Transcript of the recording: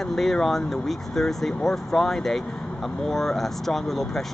And later on in the week, Thursday or Friday, a more stronger low pressure.